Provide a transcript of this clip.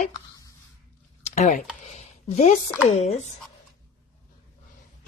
All right. This is